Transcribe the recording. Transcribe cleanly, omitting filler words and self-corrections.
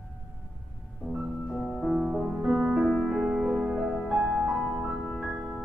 (no speech)